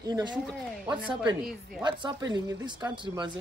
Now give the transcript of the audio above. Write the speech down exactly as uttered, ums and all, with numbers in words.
Inashuka. What's Eh, inakuwa happening? Easier. What's happening in this country, manze?